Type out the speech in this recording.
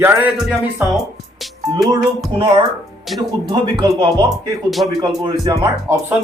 ইয়াৰে যদি আমি চাওঁ, লো, ৰূপ, সোণৰ যিটো শুদ্ধ বিকল্প হ'ব, সেই শুদ্ধ বিকল্প হৈছে আমাৰ অপশ্যন।